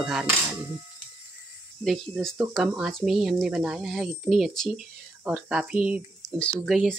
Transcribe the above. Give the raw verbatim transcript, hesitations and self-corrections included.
बघारने वाली हूँ। देखिए दोस्तों, कम आंच में ही हमने बनाया है, इतनी अच्छी और काफ़ी सूख गई है।